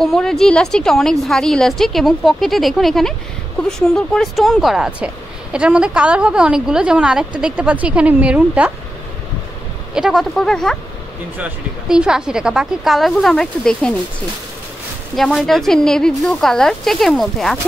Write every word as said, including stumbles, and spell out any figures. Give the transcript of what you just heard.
কোমরের যে ইলাস্টিকটা অনেক ভারী ইলাস্টিক, এবং পকেটে দেখুন এখানে খুবই সুন্দর করে স্টোন করা আছে। এটার মধ্যে কালার হবে অনেকগুলো, যেমন আরেকটা দেখতে পাচ্ছি এখানে মেরুনটা। এটা কত পড়বে? হ্যাঁ, তিনশো আশি টাকা। তিনশো আশি টাকা। বাকি কালারগুলো আমরা একটু দেখে নিচ্ছি, যেমন এটা হচ্ছে navy blue colour চেকের মধ্যে আছে।